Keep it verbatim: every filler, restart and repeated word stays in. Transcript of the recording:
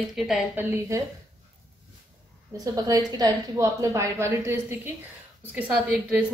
ईद के टाइम पर ली है। जैसे बकरा ईद के टाइम की वो आपने वाइट वाली ड्रेस देखी, उसके साथ एक ड्रेस।